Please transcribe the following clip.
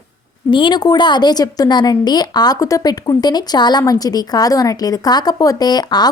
నేను కూడా అదే చెప్తున్నానండి, ఆకుతో పెట్టుకుంటేనే చాలా మంచిది, కాదు అనట్లేదు. కాకపోతే.